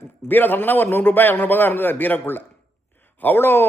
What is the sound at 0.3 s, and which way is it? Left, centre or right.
A man's voice, left.